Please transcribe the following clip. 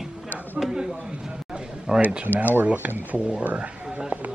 All right, so now we're looking for